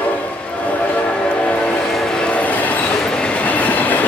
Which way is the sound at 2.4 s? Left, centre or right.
Left.